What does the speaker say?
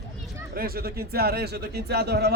Рижий до кінця, Рижий до кінця догравай.